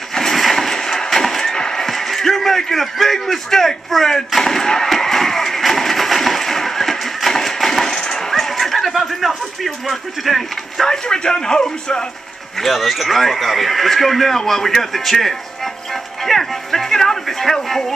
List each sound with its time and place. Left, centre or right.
0.1 s a sound: centre
10.9 s speech: centre
12.5 s speech: centre